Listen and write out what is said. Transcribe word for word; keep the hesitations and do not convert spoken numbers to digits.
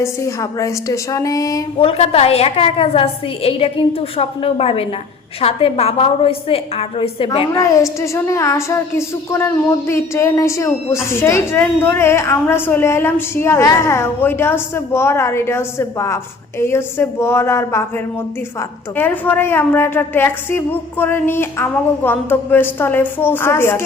AC Habra স্টেশনে। কলকাতায় একা একা যাচ্ছি, এইটা কিন্তু স্বপ্নেও ভাবে না। সাথে বাবাও রয়েছে আর রয়েছে। আমরা স্টেশনে আসার কিছুক্ষণের মধ্যেই ট্রেন এসে উপস্থিত। সেই ট্রেন ধরে আমরা চলে এলাম শিয়াল। হ্যাঁ হ্যাঁ, ওইটা হচ্ছে বর আর এটা হচ্ছে বাপ। এই হচ্ছে বর আর বাপের মধ্যে পার্থক্য। এরপরেই আমরা একটা ট্যাক্সি বুক করে নিই আমাকে গন্তব্যস্থলে পৌঁছে দেওয়ার।